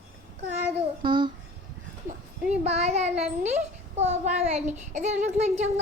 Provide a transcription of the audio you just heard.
కాదు. నీ బాధలన్నీ పోవాలని ఏదైనా కొంచెం.